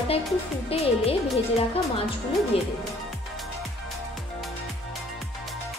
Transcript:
একটু ফুটে এলে ভেজে রাখা মাছগুলো দিয়ে দেব।